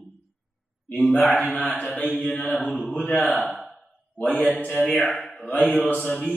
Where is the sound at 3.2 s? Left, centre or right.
Left.